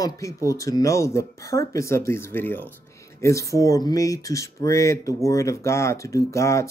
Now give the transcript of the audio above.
Want people to know the purpose of these videos is for me to spread the word of God, to do God's